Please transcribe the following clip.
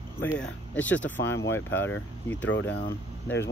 But yeah, it's just a fine white powder you throw down. There's